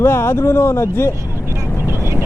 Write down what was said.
ಆದ್ರೂ ಅವನ ಅಜ್ಜಿ.